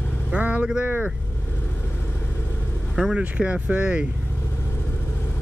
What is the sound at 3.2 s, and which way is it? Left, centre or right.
Speech, right.